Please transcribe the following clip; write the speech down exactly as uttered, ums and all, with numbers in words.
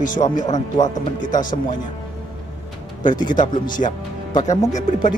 Suami, orang tua, teman kita semuanya. Berarti kita belum siap. Bahkan mungkin pribadi.